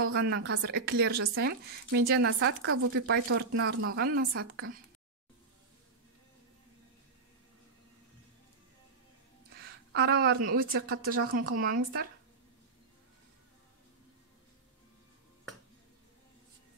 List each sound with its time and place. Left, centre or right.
0.0 s a woman's voice: right
9.6 s a sound: right
10.4 s a woman's voice: right